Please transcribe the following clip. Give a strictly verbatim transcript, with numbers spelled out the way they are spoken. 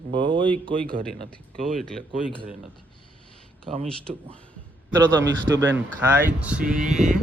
કોઈ કોઈ ઘરે નથી, કોઈ એટલે કોઈ ઘરે નથી. કા મિષ્ટુ? મિત્રો, તો મિષ્ટુબેન ખાય છે.